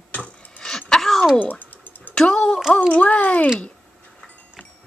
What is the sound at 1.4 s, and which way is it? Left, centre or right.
Typing, left.